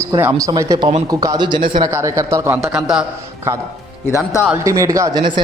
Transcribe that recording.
తీసుకునే అంశం అయితే పవన్కు కాదు, జనసేన కార్యకర్తలకు అంతకంతా కాదు. ఇదంతా అల్టిమేట్గా జనసేన.